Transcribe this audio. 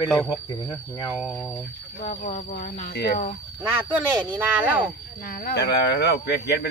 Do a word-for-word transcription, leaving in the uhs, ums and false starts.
เป็นเลขหกอยู่นี่ฮะเงา บ่บ่บ่หนาเก่า หน้าตัวเล่นี่นาแล้ว หนาแล้ว แต่เราเราเขียนเป็น